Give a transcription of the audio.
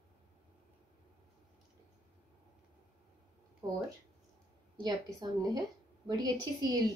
और ये आपके सामने है, बड़ी अच्छी सी ये।